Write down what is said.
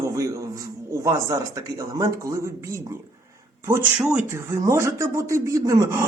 У вас зараз такий елемент, коли ви бідні. Почуйте, ви можете бути бідними.